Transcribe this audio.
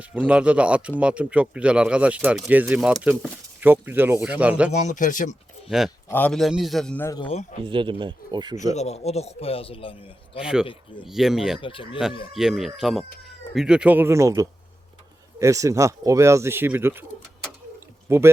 Bunlarda da atım matım çok güzel arkadaşlar. Gezim atım çok güzel o Sen bunun kuşlarda. dumanlı perçem He. abilerini izledin. Nerede o? İzledim he. O şurada. Şurada bak, o da kupaya hazırlanıyor. Kanat Şu, bekliyor. yemeyen. Dumanlı perçem, Heh, yemeyen. yemeyen tamam. Video çok uzun oldu. Ersin ha o beyaz dişiyi bir tut. Bu